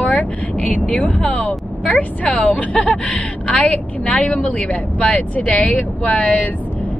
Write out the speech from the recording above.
A new home. First home. I cannot even believe it, but today was